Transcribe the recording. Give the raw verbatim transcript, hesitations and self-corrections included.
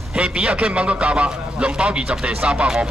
虾皮仔欠网阁加肉，两包二十块，三百五。